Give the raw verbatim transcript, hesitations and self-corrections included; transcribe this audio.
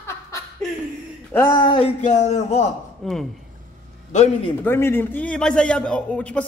Ai, caramba, ó. Hum. Dois milímetros. Dois milímetros. Ih, mas aí, o, tipo assim,